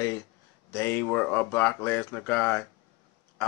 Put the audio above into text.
They were a Brock Lesnar guy.